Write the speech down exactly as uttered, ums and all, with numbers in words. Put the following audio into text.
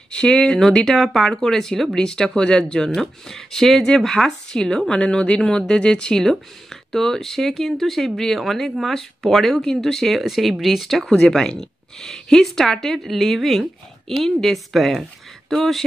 সে নদীটা পার করেছিল ব্রিজটা খোঁজার জন্য, সে যে ভাসছিল, মানে নদীর মধ্যে যে ছিল, তো সে কিন্তু সেই অনেক মাস পরেও কিন্তু সে সেই ব্রিজটা খুঁজে পায়নি। He started living in despair. তো।